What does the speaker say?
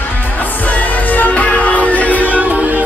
I searched around the